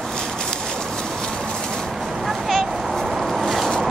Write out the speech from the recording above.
Okay.